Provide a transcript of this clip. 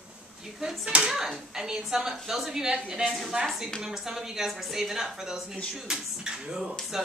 You could say none. I mean, those of you that answered last week, remember some of you guys were saving up for those new shoes. Yeah. So.